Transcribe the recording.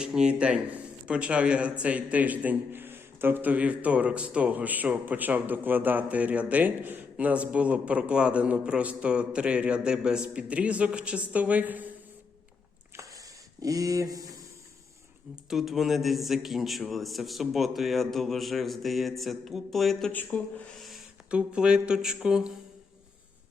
День. Почав я цей тиждень, тобто вівторок, з того, що почав докладати ряди. У нас було прокладено просто три ряди без підрізок чистових. І тут вони десь закінчувалися. В суботу я доложив, здається, ту плиточку, ту плиточку.